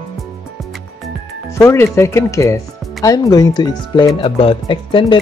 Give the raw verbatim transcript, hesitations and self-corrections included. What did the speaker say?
For the second case, I'm going to explain about extended.